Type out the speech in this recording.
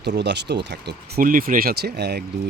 রোদ আসতো, ও থাকতো। ফুললি ফ্রেশ আছে। 1 2।